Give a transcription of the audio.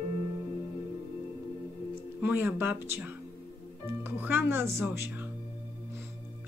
Moja babcia, kochana Zosia.